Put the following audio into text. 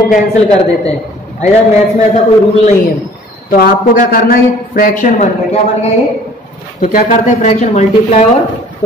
Cancel कर देते हैं। इधर मैथ्स में ऐसा कोई रूल नहीं है। तो आपको क्या करना है, ये फ्रैक्शन बन गया, क्या बन गया ये, तो क्या करते हैं फ्रैक्शन मल्टीप्लाई और।